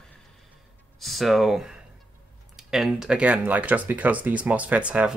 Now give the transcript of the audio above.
So, and again, like, just because these MOSFETs have